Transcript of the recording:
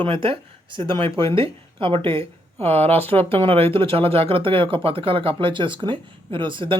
అయితే సిద్ధమైపోయింది. కాబట్టి రాష్ట్ర వ్యాప్తంగా ఉన్న రైతులు చాలా జాగ్రత్తగా ఈ యొక్క పథకాలకు అప్లై చేసుకుని మీరు సిద్ధంగా.